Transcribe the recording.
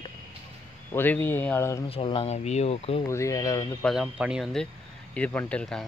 உதவியாளர்னு சொல்லலாங்க. விஓக்கு உதவியாளர் வந்து பார்த்தீங்கன்னா பணி வந்து இது பண்ணிட்டு இருக்காங்க.